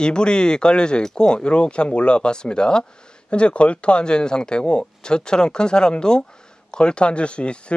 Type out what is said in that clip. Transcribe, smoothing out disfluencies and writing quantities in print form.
이불이 깔려져 있고 이렇게 한번 올라와 봤습니다. 현재 걸터 앉아 있는 상태고 저처럼 큰 사람도 걸터 앉을 수 있을